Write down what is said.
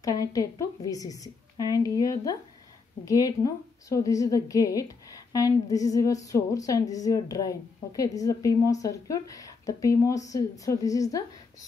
Connected to VCC. And here the gate, no, so this is the gate and this is your source and this is your drain. Okay, this is the PMOS circuit. The PMOS, so this is the